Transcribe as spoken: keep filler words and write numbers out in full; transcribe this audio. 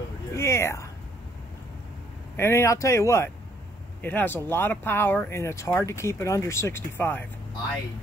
Yeah. Yeah. And I'll tell you what, it has a lot of power and it's hard to keep it under sixty-five. I.